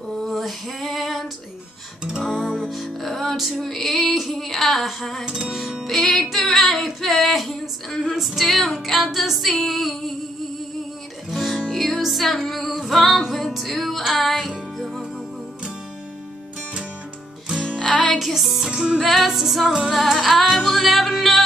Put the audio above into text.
Handling palm a tree. I picked the right place and still got the seed. You said move on, where do I go? I guess second best is all I will never know.